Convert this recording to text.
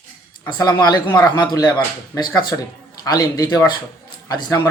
আসসালামু আলাইকুম রহমতুল্লাহ বারকাতুহু। মেশকাত শরীফ আলিম দ্বিতীয় বর্ষ, হাদিস নম্বর।